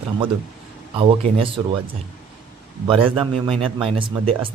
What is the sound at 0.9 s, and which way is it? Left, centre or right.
Speech, centre.